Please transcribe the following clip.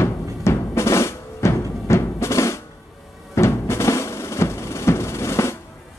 (no speech)